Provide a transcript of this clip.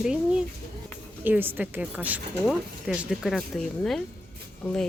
Гривні. І ось таке кашпо, теж декоративне.